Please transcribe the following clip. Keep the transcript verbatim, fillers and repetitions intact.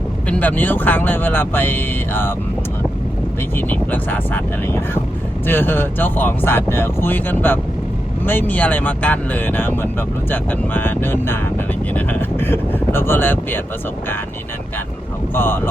เป็นแบบนี้ทุกครั้งเลยเวลาไปเอิ่ม ไปคลินิกรักษาสัตว์อะไรเงี้ยครับเจอเจ้าของสัตว์เนี่ยคุยกันแบบ ไม่มีอะไรมากั้นเลยนะ เหมือนแบบรู้จักกันมาเนิ่นนานอะไรอย่างเงี้ยนะฮะ แล้วก็แลกเปลี่ยนประสบการณ์นี้นั่นกันเขาก็